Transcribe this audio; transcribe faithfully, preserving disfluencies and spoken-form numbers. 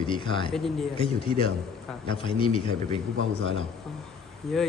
อยู่ที่ค่าย เพชรยินดี ก็อยู่ที่เดิม ครับ แล้วไฟต์นี้มีใครไปเป็นคู่ปล้ำคู่ซ้อมเรา เยอะ